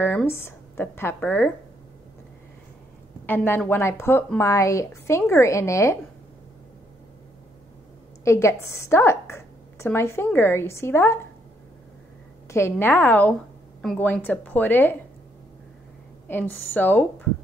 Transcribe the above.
The pepper. And then when I put my finger in it, it gets stuck to my finger. You see that? Okay, now I'm going to put it in soap.